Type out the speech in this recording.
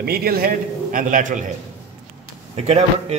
The medial head and the lateral head. The cadaver